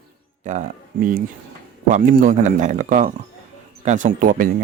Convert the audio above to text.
จะมีความนิ่มนวลขนาดไหน แล้วก็ การทรงตัวเป็นยังไง